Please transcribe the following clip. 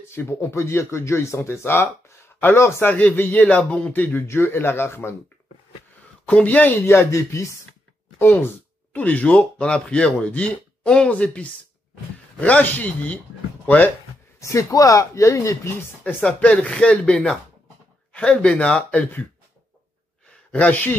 On peut dire que Dieu, il sentait ça. Alors ça réveillait la bonté de Dieu et la Rachmanout. Combien il y a d'épices? 11. Tous les jours, dans la prière, on le dit, 11 épices. Rashi dit, ouais, c'est quoi? Il y a une épice, elle s'appelle Chelbena. Chelbena, elle pue. Rashi